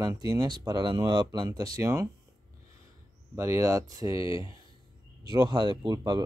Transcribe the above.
Plantines para la nueva plantación, variedad roja de pulpa